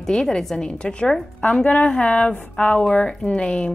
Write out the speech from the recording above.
that is an integer. I'm gonna have our name.